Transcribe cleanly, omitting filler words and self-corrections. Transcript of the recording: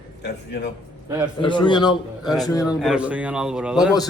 Ersun Yanal. Ersun Yanal, Ersun Yanal buralı. Ersun Yanal buralı. Babası.